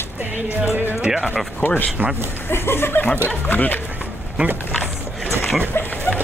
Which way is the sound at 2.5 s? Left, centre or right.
Left.